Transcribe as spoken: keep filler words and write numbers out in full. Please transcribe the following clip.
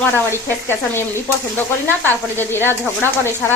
মারামারি খেস খেস আমি এমনি পছন্দ করি না, তারপরে যদি এরা ঝগড়া করে সারা।